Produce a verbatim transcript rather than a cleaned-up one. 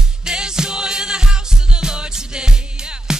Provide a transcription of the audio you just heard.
There's joy in the house of the Lord today. Yeah.